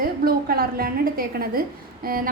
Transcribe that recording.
Blue കളറിലാണ് എടുത്തേക്കണത്.